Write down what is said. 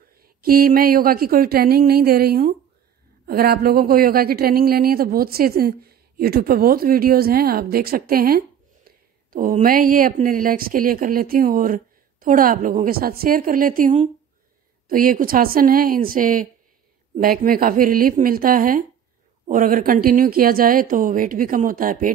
कि मैं योगा की कोई ट्रेनिंग नहीं दे रही हूँ। अगर आप लोगों को योगा की ट्रेनिंग लेनी है तो बहुत से यूट्यूब पर बहुत वीडियोज़ हैं, आप देख सकते हैं। तो मैं ये अपने रिलैक्स के लिए कर लेती हूँ और थोड़ा आप लोगों के साथ शेयर कर लेती हूँ। तो ये कुछ आसन हैं, इनसे बैक में काफ़ी रिलीफ मिलता है और अगर कंटिन्यू किया जाए तो वेट भी कम होता है, पेट।